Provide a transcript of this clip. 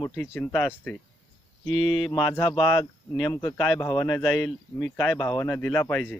मोठी चिंता असते की माझा बाग नेमकं काय भावानं जाईल, मी काय भावानं दिला पाहिजे.